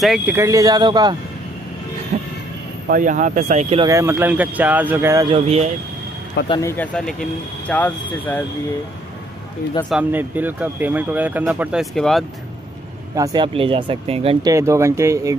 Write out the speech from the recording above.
Ticket ले जाता होगा। और यहाँ पे साइकिल वगैरह, मतलब इनका चार्ज वगैरह जो भी है पता नहीं कैसा, लेकिन चार्ज से शायद ये। तो इधर सामने बिल का पेमेंट वगैरह करना पड़ता है, इसके बाद यहाँ से आप ले जा सकते हैं। घंटे 2 घंटे, एक।